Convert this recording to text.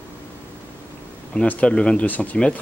On installe le 22 cm.